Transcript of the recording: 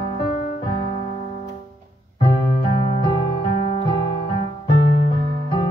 (no speech)